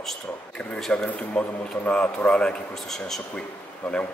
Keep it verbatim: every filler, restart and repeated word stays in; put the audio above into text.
Nostro. Credo che sia avvenuto in modo molto naturale anche in questo senso qui. Non è un